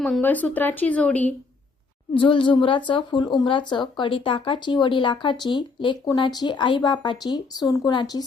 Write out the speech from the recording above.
मंगळसूत्राची जोडी. झुल झुमराचं फुल उमराचं, कडी ताकाची वडी लाखाची, लेक कुणाची आई बापाची, सून कुणाची.